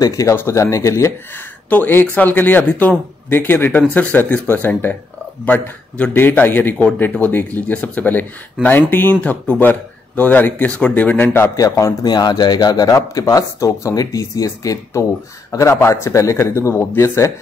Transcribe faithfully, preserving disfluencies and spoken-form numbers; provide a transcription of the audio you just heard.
देखिएगा उसको जानने के लिए। तो एक साल के लिए अभी तो देखिए रिटर्न सिर्फ सैंतीस परसेंट है, बट जो डेट आई है रिकॉर्ड डेट वो देख लीजिए। सबसे पहले नाइनटीन्थ अक्टूबर दो हज़ार इक्कीस को डिविडेंड आपके अकाउंट में आ जाएगा अगर आपके पास स्टॉक्स होंगे T C S के। तो अगर आप आठ से पहले खरीदोगे वो ऑब्वियस है।